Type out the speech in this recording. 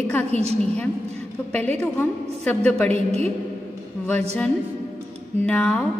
रेखा खींचनी है। तो पहले तो हम शब्द पढ़ेंगे, वजन, नाव।